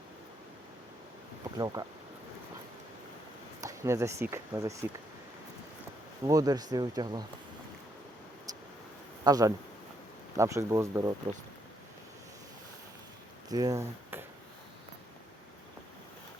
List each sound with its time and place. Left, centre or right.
1.5 s speech: centre
3.6 s speech: centre
6.2 s speech: centre
9.2 s speech: centre
13.5 s speech: centre